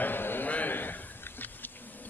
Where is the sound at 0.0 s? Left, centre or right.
Left.